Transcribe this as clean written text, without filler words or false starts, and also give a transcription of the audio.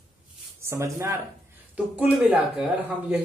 समझ में आ रहा है? तो कुल मिलाकर हम यही।